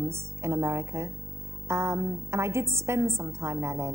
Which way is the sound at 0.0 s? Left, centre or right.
Right.